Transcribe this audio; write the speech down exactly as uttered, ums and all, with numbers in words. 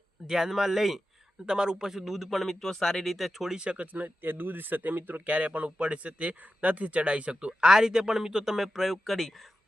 ધ્યાનમાં લઈ તમારું પશુ દૂધ પણ મિત્રો સારી રીતે છોડી શકે છે, તે દૂધ છે તે મિત્રો ક્યારે પણ ઉપર છે તે નથી ચડાવી શકતું. આ રીતે પણ મિત્રો તમે પ્રયોગ કરી.